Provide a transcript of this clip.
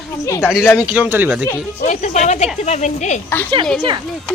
দাঁড়িয়ে আমি কিরকম চালিবা দেখি। ওই তো বাবা দেখতে পাবেন রে।